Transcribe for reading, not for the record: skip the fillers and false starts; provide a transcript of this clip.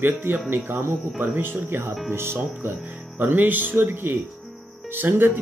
व्यक्ति अपने कामों को परमेश्वर के हाथ में सौंपकर परमेश्वर के संगति।